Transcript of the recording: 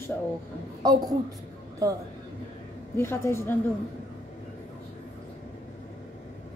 Ogen. Ook goed. Wie gaat deze dan doen?